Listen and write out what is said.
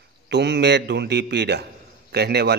तुम में ढूंढी पीड़ा, कहने वाले।